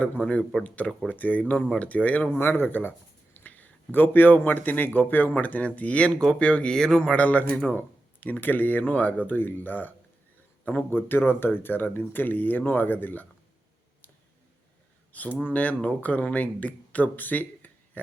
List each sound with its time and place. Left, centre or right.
1.0 s speech: left
2.4 s speech: left; by 7.1 s centre
7.1 s speech: left
15.1 s speech: left